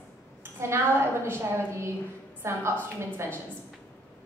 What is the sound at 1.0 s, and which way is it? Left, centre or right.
A woman's voice, right.